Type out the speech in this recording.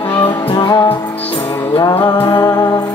Kau tak salah.